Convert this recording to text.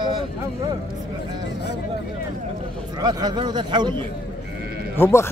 سبعة خرفان وثلاث حوليات. هما.